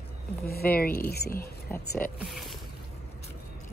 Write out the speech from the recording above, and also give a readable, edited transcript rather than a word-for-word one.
Very easy. That's it.